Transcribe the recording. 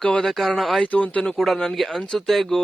ಕಾರಣ ಆಯ್ತು ಅಂತಾನೂ ಕೂಡ ನನ್ಗೆ ಅನ್ಸುತ್ತೆ.